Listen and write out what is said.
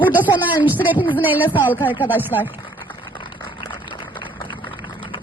Burada sona ermiştir. Hepinizin eline sağlık arkadaşlar.